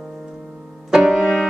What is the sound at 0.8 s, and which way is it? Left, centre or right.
Music, centre.